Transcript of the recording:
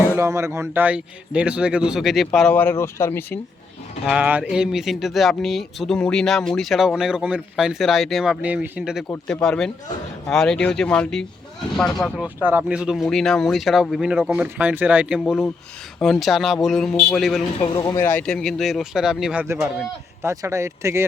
হলো আমার ঘন্টায় 150 থেকে 200 কেজি পার আওয়ারের রোস্টার মেশিন। আর এই মেশিনটাতে আপনি শুধু মুড়ি না, মুড়ি ছাড়াও অনেক রকমের ফ্রাইসের আইটেম আপনি এই মেশিনটাতে করতে পারবেন। আর এটি হচ্ছে multi purpose roaster. আপনি শুধু মুড়ি না, মুড়ি ছাড়াও বিভিন্ন রকমের ফ্রাইসের আইটেম বলুন, চানা বলুন, মুগফলি বলুন, সব রকমের আইটেম কিন্তু এই রোস্টারে আপনি ভাজতে পারবেন। তাছাড়া এর থেকে।